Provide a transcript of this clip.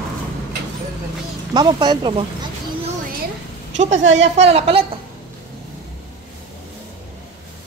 Vamos para adentro, amor. Aquí no era. Chúpese de allá afuera la paleta.